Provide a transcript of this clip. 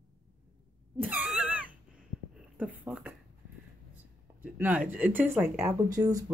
The fuck? No, it tastes like apple juice,